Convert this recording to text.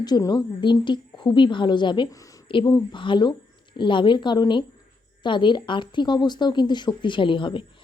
জন্য দিনটি খুবই ভালো যাবে এবং ভালো লাভের কারণে তাদের আর্থিক অবস্থাও কিন্তু শক্তিশালী হবে।